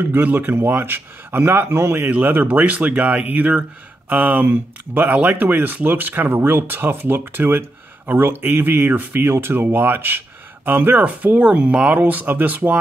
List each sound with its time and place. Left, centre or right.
0.0 s speech: right